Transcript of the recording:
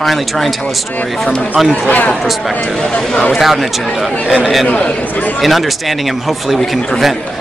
Finally try and tell a story from an unpolitical perspective, without an agenda, and in understanding him, hopefully we can prevent